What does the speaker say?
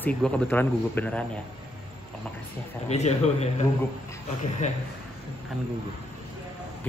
Sih, gue kebetulan gugup beneran ya. Oh, makasih ya, Fer. Agak jauh ya. Gugup. Oke. Kan gugup.